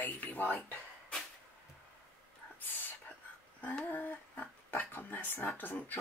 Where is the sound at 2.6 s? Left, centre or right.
Left.